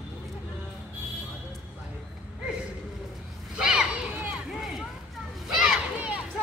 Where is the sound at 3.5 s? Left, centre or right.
Centre.